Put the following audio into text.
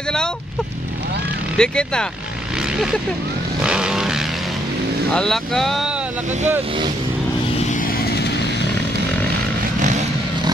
Sila oh. Dikit na. Alaka, alaka good.